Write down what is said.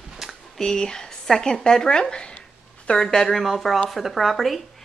The second bedroom, third bedroom overall for the property.